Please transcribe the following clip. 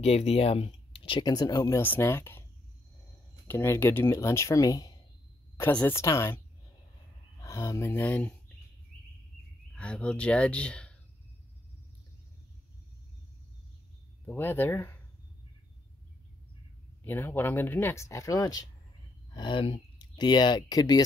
Gave the chickens an oatmeal snack. Getting ready to go do lunch for me, because it's time. And then I will judge the weather, you know, what I'm going to do next after lunch. The could be a